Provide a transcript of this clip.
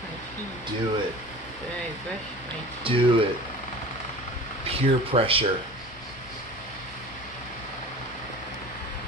My teeth. Do it. But I brush my teeth. Do it. Peer pressure.